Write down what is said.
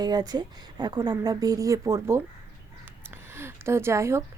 গেছে, এখন আমরা বেরিয়ে পড়ব। তো যাই হোক।